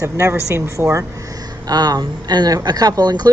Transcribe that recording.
I've never seen before. And a couple, including